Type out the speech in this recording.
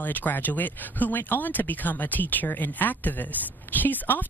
College graduate who went on to become a teacher and activist. She's often